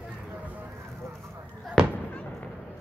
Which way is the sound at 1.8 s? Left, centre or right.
Centre.